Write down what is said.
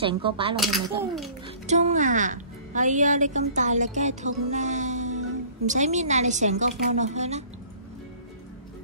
成個擺落去咪得。中啊，係啊，你咁大力梗係痛啦，唔使搣啦，你成個放落去啦。